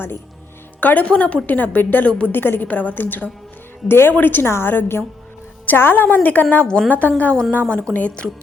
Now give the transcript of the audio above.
కడుపున పుట్టిన బిడ్డలు బుద్ధి కలిగి ప్రవర్తించడం, దేవుడిచ్చిన ఆరోగ్యం, చాలామంది కన్నా ఉన్నతంగా ఉన్నామనుకునే తృప్తి.